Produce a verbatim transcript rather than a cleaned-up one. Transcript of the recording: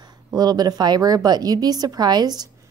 A little bit of fiber, but you'd be surprised.